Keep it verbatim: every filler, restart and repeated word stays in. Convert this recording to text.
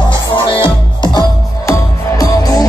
सोहणिया।